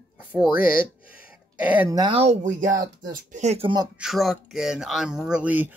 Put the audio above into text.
for it. And now we got this pick 'em up truck, and I'm really